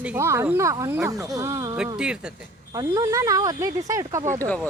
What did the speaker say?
ಹಣ್ಣು ಹಣ್ಣು. ಹಣ್ಣು ಗಟ್ಟಿ ಇರ್ತತೆ. ಹಣ್ಣನ್ನ ನಾವು 15 ದಿವಸ ಇಟ್ಕೋಬಹುದು. ಇಟ್ಕೋಬೋದು.